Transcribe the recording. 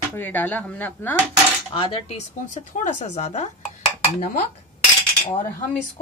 तो ये डाला हमने अपना आधा टीस्पून से थोड़ा सा ज़्यादा नमक और हम इसको।